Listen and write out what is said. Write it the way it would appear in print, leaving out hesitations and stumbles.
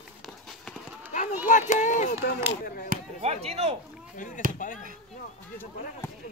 ¡Vamos, guaches! Igual, chino. Que se pareja. No, aquí se pareja.